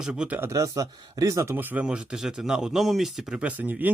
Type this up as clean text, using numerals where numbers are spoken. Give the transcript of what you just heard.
Бути адреса різна, тому що ви можете жити на одному місці, приписані в